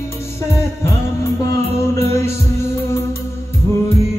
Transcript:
Sẽ thăm bao nơi xưa vui.